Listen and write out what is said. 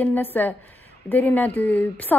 الناس دايرين هاد البصاله.